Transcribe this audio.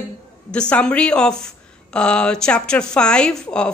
The summary of chapter 5 of